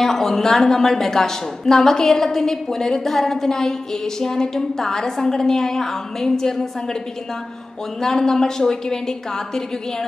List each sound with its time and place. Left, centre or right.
0.0 s a woman's voice: centre
8.0 s a woman's voice: centre